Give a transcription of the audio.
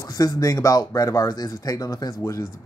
Consistent thing about Brad Tavares is his takedown defense, which is